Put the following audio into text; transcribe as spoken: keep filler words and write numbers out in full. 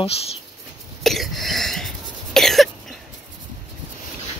Dos.